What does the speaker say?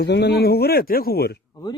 Ти до мене не говори, ти як говориш? А ви